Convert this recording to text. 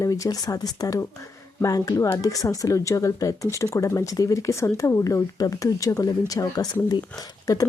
విజయాలు సాధిస్తారు. బ్యాంకులు, ఆర్థిక సంస్థలు ఉద్యోగాలు ప్రయత్నించడం కూడా మంచిది. వీరికి సొంత ఊళ్ళో ప్రభుత్వ ఉద్యోగం లభించే అవకాశం ఉంది. గతంలో.